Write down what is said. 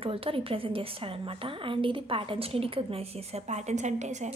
రోల్తో represent చేస్తారనమాట. And ఇది ప్యాటర్న్స్ని recognise చేస్తారు. ప్యాటర్న్స్ అంటే